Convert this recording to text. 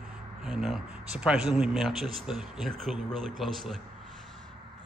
I know, surprisingly matches the intercooler really closely.